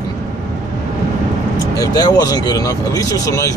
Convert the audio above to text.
If that wasn't good enough, at least there's some nice